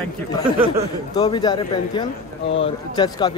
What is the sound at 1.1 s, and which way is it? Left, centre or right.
A man's voice, centre.